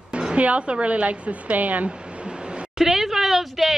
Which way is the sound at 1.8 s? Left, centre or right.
Right.